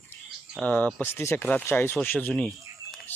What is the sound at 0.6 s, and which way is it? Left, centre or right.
Speech, left.